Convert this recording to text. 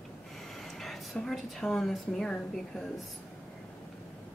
It's so hard to tell in this mirror because